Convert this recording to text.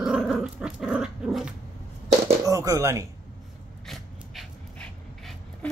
Oh, go, Lenny.